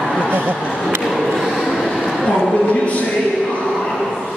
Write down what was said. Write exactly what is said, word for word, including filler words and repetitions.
Or will you say,